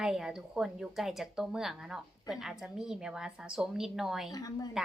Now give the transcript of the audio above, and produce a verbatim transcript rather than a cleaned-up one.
อะทุกคนอยู่ไกลจากตัวเมืองอะเนาะเพิ่นอาจจะมีแบบว่าสะสมนิดหน่อย อ่าเหมือน